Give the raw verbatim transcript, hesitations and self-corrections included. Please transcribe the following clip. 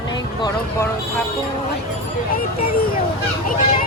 অনেক বড় বড় ঠাকুর।